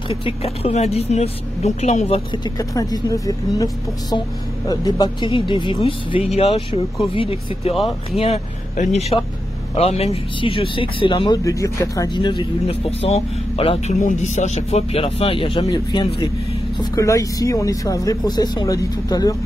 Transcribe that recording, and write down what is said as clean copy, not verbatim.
Traiter 99, donc là on va traiter 99,9% des bactéries, des virus, VIH, Covid, etc. Rien n'y échappe. Voilà, même si je sais que c'est la mode de dire 99,9%, voilà, tout le monde dit ça à chaque fois, puis à la fin, il n'y a jamais rien de vrai. Sauf que là, ici, on est sur un vrai process, on l'a dit tout à l'heure.